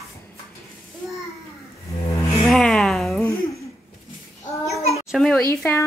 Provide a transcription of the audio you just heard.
Wow. Show me what you found.